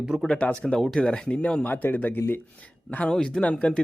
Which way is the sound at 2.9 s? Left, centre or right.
Left.